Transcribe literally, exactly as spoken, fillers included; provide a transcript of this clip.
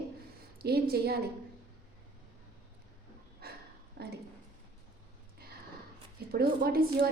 ఏం చేయాలి అది. ఇప్పుడు what is your